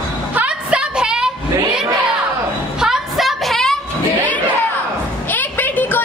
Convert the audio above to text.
हम सब है निर्भया, हम सब है निर्भया। एक बेटी को।